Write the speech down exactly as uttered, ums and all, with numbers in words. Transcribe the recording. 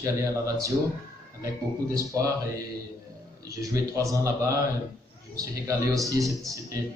Allé à la Lazio avec beaucoup d'espoir et j'ai joué trois ans là-bas. Je me suis régalé aussi. C'était.